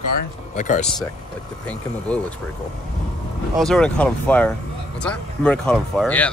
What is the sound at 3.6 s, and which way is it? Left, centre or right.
Speech, centre.